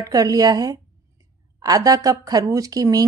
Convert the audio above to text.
कर लिया है। आधा कप खरबूज की मीन।